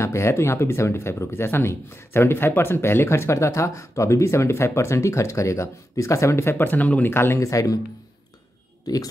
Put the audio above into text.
यहाँ पे है तो यहाँ पे भी 75 रुपीज़। ऐसा नहीं, 75% पहले खर्च करता था तो अभी भी 75% ही खर्च करेगा। तो इसका 75% हम लोग निकाल लेंगे साइड में। तो एक।